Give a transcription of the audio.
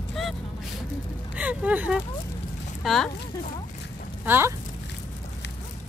Ha? Ha?